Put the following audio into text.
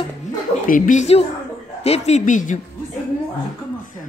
Fais bisous. Fais bisous.